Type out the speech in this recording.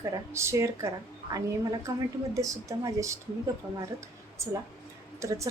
करा, शेअर करा आणि मला कमेंटमध्ये सुद्धा माझ्याशी तुम्ही गप्पा मारत चला. तर.